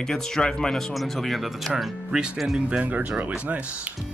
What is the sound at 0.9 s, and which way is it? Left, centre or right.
Speech, centre.